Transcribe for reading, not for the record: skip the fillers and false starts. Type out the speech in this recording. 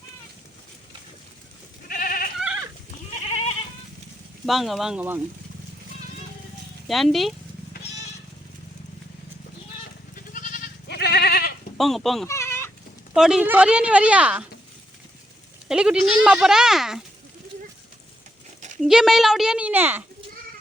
வாங்க வாங்க வாங்க. ஏண்டி போங்க போங்க. போடி போறியா நீ வரியா? எலிக்குட்டி நீன்மா போற? இங்கே மயிலாம் அப்படியா நீனே?